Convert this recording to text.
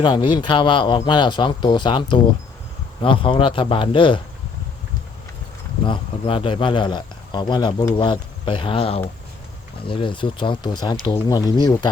น้องได้ยินข่าวว่าออกมาแล้วสองตัวสามตัว เนาะ ของรัฐบาลเด้อ เนาะ เพิ่นว่าได้มาแล้วล่ะ ออกมาแล้ว บ่รู้ว่าไปหาเอา อยากได้ชุดสองตัวสามตัว งวดนี้มีโอกาส